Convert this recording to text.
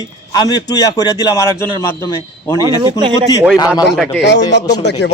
আমি একটু ইয়া করে দিলাম আরেকজনের মাধ্যমে, এটা কি কোনো ক্ষতি? ওই মাধ্যমটাকে ওই মাধ্যমটা কে?